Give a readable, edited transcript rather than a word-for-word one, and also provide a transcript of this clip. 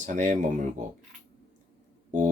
산에 머물고.